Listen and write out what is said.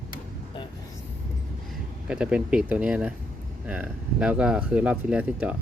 ก็จะเป็นปีกตัวนี้นะ แล้วก็คือรอบที่แล้วที่เจาะ